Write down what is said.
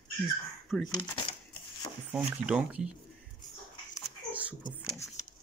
He's pretty good. The funky donkey. Super funky.